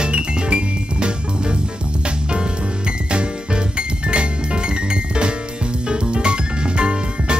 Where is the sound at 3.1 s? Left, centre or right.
Right.